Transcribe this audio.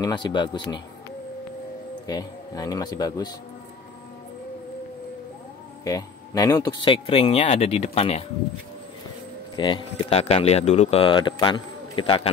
Ini masih bagus nih. Oke, nah ini masih bagus. Oke, nah ini untuk sekringnya ada di depan ya. Oke, kita akan lihat dulu ke depan. Kita akan